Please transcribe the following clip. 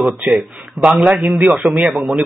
হচ্ছে। বাংলা, হিন্দি, অসমিয়া এবং